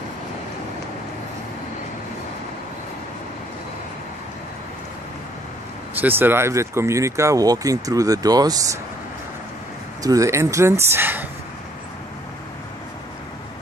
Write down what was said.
Just arrived at Komunika, walking through the doors, through the entrance.